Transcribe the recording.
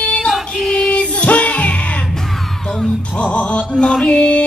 の傷どんと乗り。